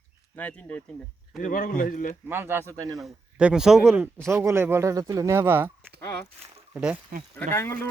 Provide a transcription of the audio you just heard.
না, তিনটে তিনটে। এই বড়গুলো হয়েছিল। মাল যা আছে তাই নিয়ে নেবো। দেখুন, সবগুলো এই বলটা তুলে নিয়ে হবা। হ্যাঁ। এটা। এটা কাঙ্গুল।